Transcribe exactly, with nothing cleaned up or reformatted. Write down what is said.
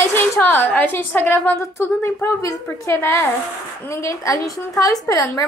Gente, ó, a gente tá gravando tudo no improviso, porque, né, ninguém, a gente não tava esperando. Meu